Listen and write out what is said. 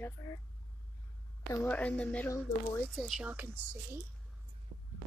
River. And we're in the middle of the woods, as y'all can see.